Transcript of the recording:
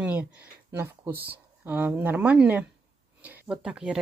Они на вкус нормальные. Вот так я